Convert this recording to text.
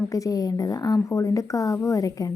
നമുക്ക് ചെയ്യേണ്ടത് ആം ഹോളിന്റെ കാവ് വരയ്ക്കേണ്ടത്.